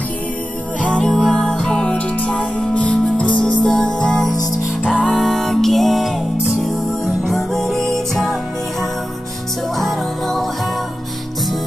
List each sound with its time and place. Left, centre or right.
0.8 s music: centre
4.8 s music: centre
5.1 s music: centre
9.8 s music: centre